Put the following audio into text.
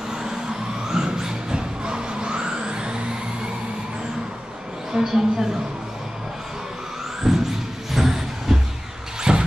13-7.